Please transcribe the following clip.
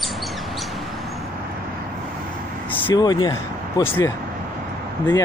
Сегодня, после дня